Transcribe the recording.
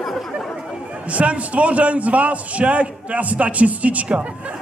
Jsem stvořen z vás všech, to je asi ta čistička.